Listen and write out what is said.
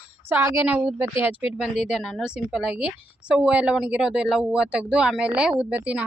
So ಹಾಗೇನೆ ಊದ್ಬತ್ತಿ ಹಚ್ಬಿಟ್ಟು ಬಂದಿದ್ದೆ ನಾನು ಸಿಂಪಲಾಗಿ. ಸೊ ಹೂವು ಎಲ್ಲ ಒಣಗಿರೋದು ಎಲ್ಲ ಹೂವು ತೆಗೆದು ಆಮೇಲೆ ಊದ್ಬತ್ತಿನ.